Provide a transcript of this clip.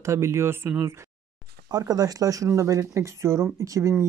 Atabiliyorsunuz. Arkadaşlar, şunu da belirtmek istiyorum. 2020